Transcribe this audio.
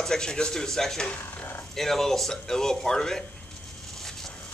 Section, just do a section in a little part of it.